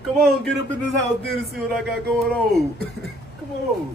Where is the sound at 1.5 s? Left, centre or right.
Centre.